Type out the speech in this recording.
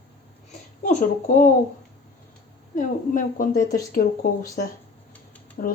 Може, рукою. Ми в кондитерській рукою все.